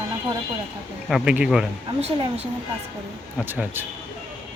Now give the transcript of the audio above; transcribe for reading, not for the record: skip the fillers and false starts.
না, ঘরে পড়ে থাকে। আপনি কি করেন? আমি সেলাই মেশিনের কাজ করি। আচ্ছা আচ্ছা।